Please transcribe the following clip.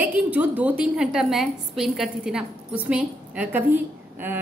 लेकिन जो 2-3 घंटा मैं स्पेंड करती थी ना, उसमें कभी